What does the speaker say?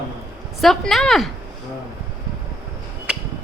સપનામાં? હા.